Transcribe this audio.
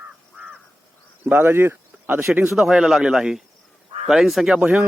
बागाची आता सेटिंगसुद्धा व्हायला लागलेलं आहे. कळ्यांची संख्या भयंकर.